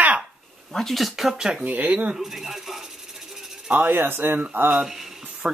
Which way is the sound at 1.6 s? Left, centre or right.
Right.